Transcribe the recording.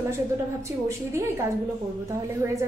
ছোলা সেদ্ধটা ভাবছি বসিয়ে দিয়ে এই কাজগুলো করবো, তাহলে হয়ে যাবে।